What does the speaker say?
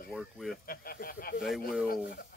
Work with. They will.